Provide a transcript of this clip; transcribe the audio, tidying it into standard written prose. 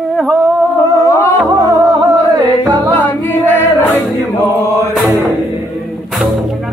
हो रे कलांगी रे रही मोरे।